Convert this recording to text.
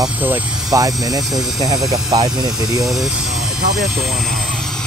Off to like 5 minutes, and we're just gonna have like a 5-minute video of this. No, it probably has to warm up.